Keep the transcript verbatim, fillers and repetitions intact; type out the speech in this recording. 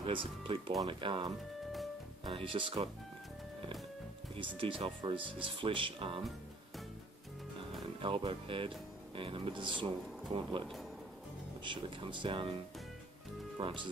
Has a complete bionic arm. Uh, he's just got, uh, here's the detail for his, his flesh arm, uh, an elbow pad, and a medicinal gauntlet, which sort of comes down and branches.